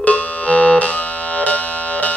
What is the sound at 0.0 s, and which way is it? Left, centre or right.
Music, left.